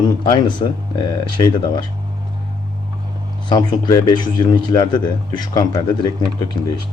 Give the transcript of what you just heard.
Bunun aynısı şeyde de var. Samsung R522'lerde de düşük amperde direkt Nectokin.